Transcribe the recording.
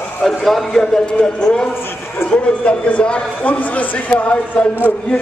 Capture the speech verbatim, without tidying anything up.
Als gerade hier am Berliner Tor. Es wurde uns dann gesagt, unsere Sicherheit sei nur hier.